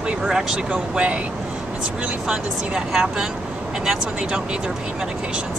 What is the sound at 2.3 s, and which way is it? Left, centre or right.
Speech, centre.